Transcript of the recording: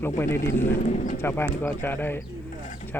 ลงไปในดินนะชาวบ้านก็จะได้ ใช้